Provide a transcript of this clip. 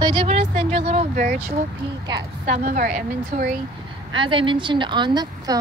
So I did want to send you a little virtual peek at some of our inventory. As I mentioned on the phone,